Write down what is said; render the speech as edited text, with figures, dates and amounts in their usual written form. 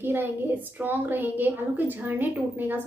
रहेंगे, स्ट्रॉन्ग रहेंगे, बालों के झड़ने टूटने का।